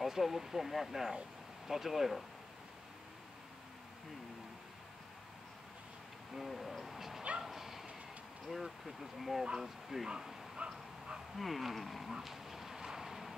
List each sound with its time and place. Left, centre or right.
0.0 s speech: centre
6.3 s hoot: centre
7.4 s bow-wow: centre
8.5 s speech: centre
10.6 s dog: right
11.3 s speech: centre
12.1 s a sound: centre